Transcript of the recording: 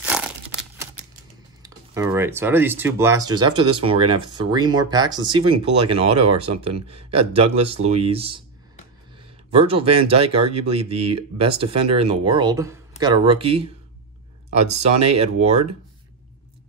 All right, so out of these two blasters, after this one, we're going to have three more packs. Let's see if we can pull like an auto or something. Got Douglas Luiz. Virgil van Dijk, arguably the best defender in the world. Got a rookie, Odsonne Edouard.